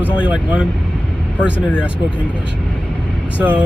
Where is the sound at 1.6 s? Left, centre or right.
Left.